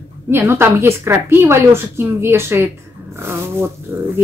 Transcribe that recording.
Не, ну там есть крапива, Леша Ким вешает, вот,